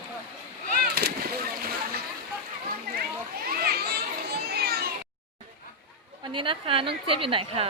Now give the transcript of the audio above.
วันนี้นะคะน้องเจี๊ยบอยู่ไหนคะ